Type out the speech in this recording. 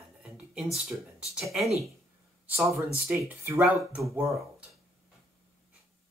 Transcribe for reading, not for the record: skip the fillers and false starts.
And instrument to any sovereign state throughout the world.